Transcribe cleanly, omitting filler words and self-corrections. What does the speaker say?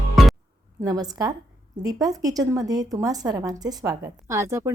नमस्कार, दीपा's किचनमध्ये तुम्हा सर्वांचे स्वागत. आज आपण